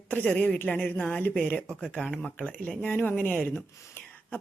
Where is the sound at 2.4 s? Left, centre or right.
Left.